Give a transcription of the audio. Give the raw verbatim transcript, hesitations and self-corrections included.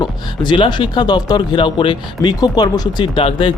জেলা শিক্ষা দফতর ঘেরাও করে বিক্ষোভ কর্মসূচির ডাক দেয়।